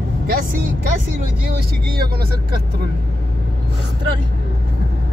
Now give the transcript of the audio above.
Casi, casi lo llevo, chiquillo, a conocer Castrol. Stroll.